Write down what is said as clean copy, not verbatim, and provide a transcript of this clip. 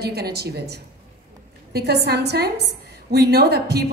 You can achieve it. Because sometimes we know that people